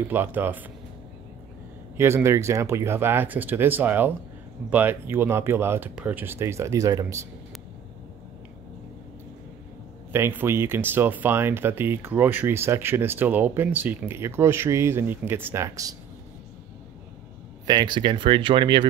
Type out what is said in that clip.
Blocked off. Here's another example. You have access to this aisle, but you will not be allowed to purchase these items. Thankfully, you can still find that the grocery section is still open, so you can get your groceries and you can get snacks. Thanks again for joining me, everybody.